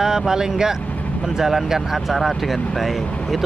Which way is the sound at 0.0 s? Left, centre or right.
Centre.